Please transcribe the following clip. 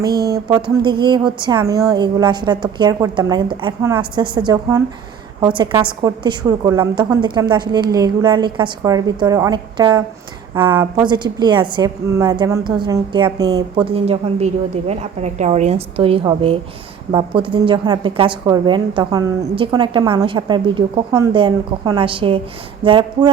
আমি প্রথম দিকে হচ্ছে আমিও এগুলো আসলে এত কেয়ার করতাম না, কিন্তু এখন আস্তে আস্তে যখন হচ্ছে কাজ করতে শুরু করলাম তখন দেখলাম যে আসলে রেগুলারলি কাজ করার ভিতরে অনেকটা পজিটিভলি আছে। যেমন ধরুন কি আপনি প্রতিদিন যখন ভিডিও দেবেন আপনার একটা অডিয়েন্স তৈরি হবে, বা প্রতিদিন যখন আপনি কাজ করবেন তখন যে কোনো একটা মানুষ আপনার ভিডিও কখন দেন কখন আসে, যারা পুরো।